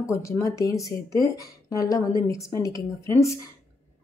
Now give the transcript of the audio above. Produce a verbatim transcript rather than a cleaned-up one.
கொஞ்சமாக தேன் சேர்த்து நல்லா வந்து மிக்ஸ் பண்ணிக்கோங்க ஃப்ரெண்ட்ஸ்.